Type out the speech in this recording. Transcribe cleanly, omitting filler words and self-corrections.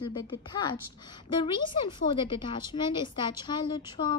Bit detached. The reason for the detachment is that childhood trauma.